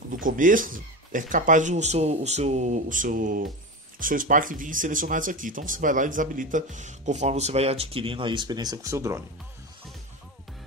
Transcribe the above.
No começo, é capaz de o seu Spark vir selecionar isso aqui. Então você vai lá e desabilita conforme você vai adquirindo a experiência com o seu drone.